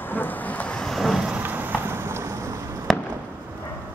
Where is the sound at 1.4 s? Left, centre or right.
Right.